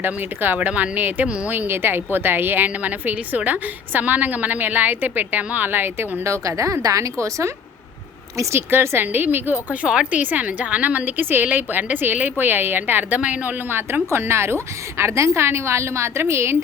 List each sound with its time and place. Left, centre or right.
0.0 s a woman's voice: right
6.2 s a woman's voice: right
9.8 s a woman's voice: centre; by 16.6 s right